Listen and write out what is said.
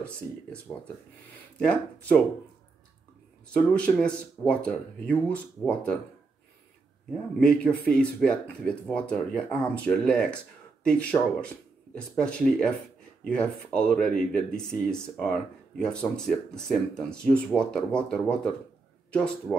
C is water. Yeah, so solution is water. Use water. Yeah, make your face wet with water, your arms, your legs. Take showers, especially if you have already the disease or you have some symptoms. Use water, water, water, just water.